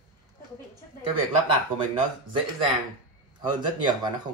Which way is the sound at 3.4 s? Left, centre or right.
Centre.